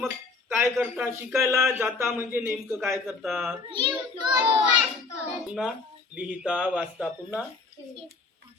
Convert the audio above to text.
मग काय करता? शिकायला जाता म्हणजे नेमकं काय करता? पुन्हा लिहिता, वाचता, पुन्हा.